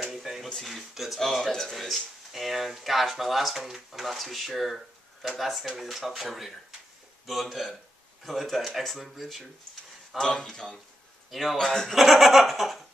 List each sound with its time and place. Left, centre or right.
0.0 s a sound: centre
0.7 s speech: centre
1.3 s speech: centre
10.1 s speech: centre
11.2 s speech: centre
11.5 s speech: centre
11.9 s speech: centre